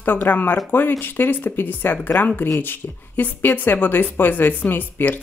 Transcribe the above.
100 грамм моркови, 450 грамм гречки. Из специй я буду использовать смесь перца.